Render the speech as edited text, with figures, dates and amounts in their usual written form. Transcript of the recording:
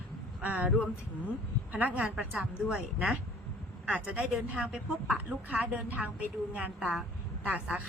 รวมถึงพนักงานประจำด้วยนะ อาจจะได้เดินทางไปพบปะลูกค้าเดินทางไปดูงานต่างสา